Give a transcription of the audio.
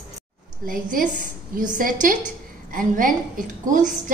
Like this you set it, and when it cools